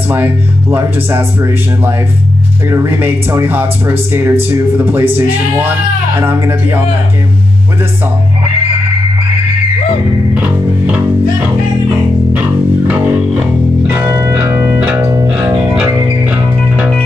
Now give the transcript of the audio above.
My largest aspiration in life. They're gonna remake Tony Hawk's Pro Skater 2 for the PlayStation 1, and I'm gonna be on that game with this song.